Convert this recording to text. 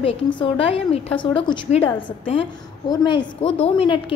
Baking soda या मीठा soda कुछ भी डाल सकते हैं। और मैं इसको 2 मिनट के